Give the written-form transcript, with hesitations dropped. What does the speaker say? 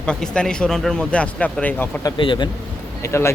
পাকিস্তানি শোরুমটার মধ্যে আসলে আপনারা এই অফারটা পেয়ে যাবেন। এটা।